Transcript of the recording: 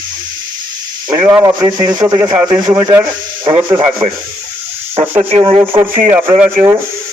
Minimum আপনি 300 থেকে 350 metre দূরত্বে থাকবেন। প্রত্যেককে অনুরোধ করছি, আপনারা কেউ।